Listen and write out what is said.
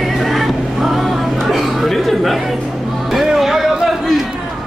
But they just left me. Damn, why y'all left me?